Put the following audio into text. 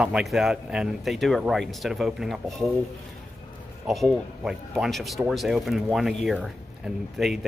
Something like that, and they do it right. Instead of opening up a whole like bunch of stores, they open one a year, and they